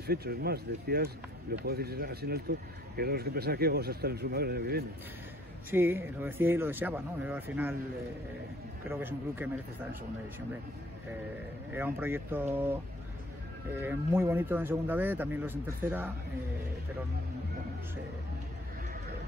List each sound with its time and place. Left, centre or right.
0.0 s speech: right
5.7 s speech: centre
8.8 s speech: centre
11.7 s speech: centre
13.7 s speech: centre